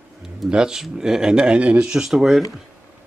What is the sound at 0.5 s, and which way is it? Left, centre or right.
Speech, centre.